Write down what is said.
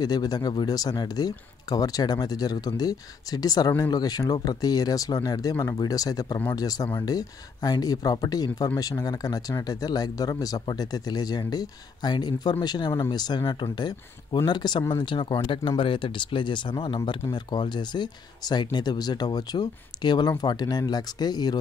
ఇదే విధంగా వీడియోస్ అనేది కవర్ చేయడం అయితే జరుగుతుంది. సిటీ సరౌండింగ్ లొకేషన్లో ప్రతి ఏరియాస్లో అనేది మనం వీడియోస్ అయితే ప్రమోట్ చేస్తామండి. అండ్ ఈ ప్రాపర్టీ ఇన్ఫర్మేషన్ కనుక నచ్చినట్టయితే లైక్ ద్వారా మీ సపోర్ట్ అయితే తెలియజేయండి. అండ్ ఇన్ఫర్మేషన్ ఏమైనా మిస్ అయినట్టుంటే ఓనర్కి సంబంధించిన కాంటాక్ట్ నెంబర్ అయితే డిస్ప్లే చేశానో ఆ నెంబర్కి మీరు కాల్ చేసి సైట్ని అయితే విజిట్ అవ్వచ్చు. కేవలం 49 ల్యాక్స్కే ఈ రోజు.